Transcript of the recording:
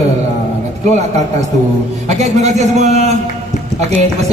Nanti keluarlah atas-atas tu. Okey, terima kasih semua. Okey, terima kasih.